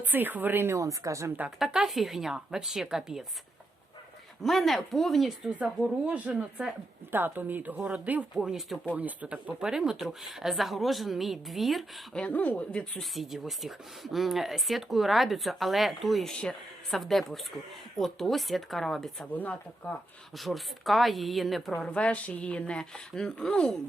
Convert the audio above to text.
Цих времен, скажімо так, така фігня, вообще капець. У мене повністю загорожено, це тато мій городив повністю, повністю так по периметру, загорожен мій двір, ну, від сусідів усіх, сіткою рабіцю, але тою ще савдеповську. Ото сітка рабіця, вона така жорстка, її не прорвеш, її не, ну,